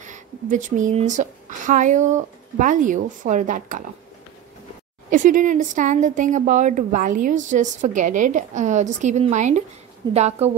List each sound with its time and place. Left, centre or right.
0.0 s a woman's voice: right
5.1 s a woman's voice: right